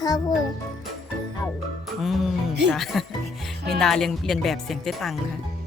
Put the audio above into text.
เขาพูด เอา อืมจ้ะ มินดาเรียนแบบเสียงเจ๊ตังนะคะ